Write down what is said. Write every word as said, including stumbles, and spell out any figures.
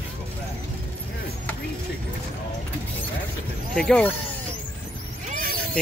There's three chickens. Oh, that's a bit. Okay, go.